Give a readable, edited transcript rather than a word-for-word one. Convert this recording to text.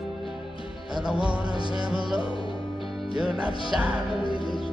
And the waters there below do not shine the way they should.